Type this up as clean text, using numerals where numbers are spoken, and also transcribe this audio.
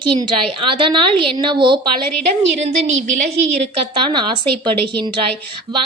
அதனால் என்னவோ பலரிடம் இருந்து நீ விலகி இருக்கத்தான் ஆசைப்படுகின்றாய்.